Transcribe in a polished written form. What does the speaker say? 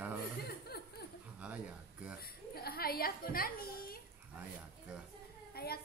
Hayaku. Hayaku nani? Hayaku. Hayaku.